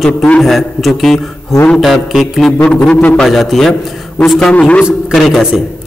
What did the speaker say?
जो टूल है जो कि होम टैब के क्लिपबोर्ड ग्रुप में पाई जाती है उसका हम यूज़ करें कैसे।